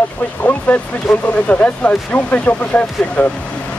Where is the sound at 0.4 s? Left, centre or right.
Left.